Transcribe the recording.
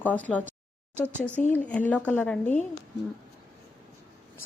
కాస్ట్లో. వచ్చేసి yellow colour అండి.